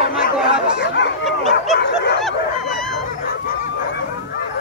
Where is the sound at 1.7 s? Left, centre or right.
Left.